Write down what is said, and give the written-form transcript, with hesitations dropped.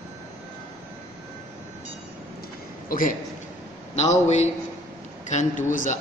Okay, now we can do the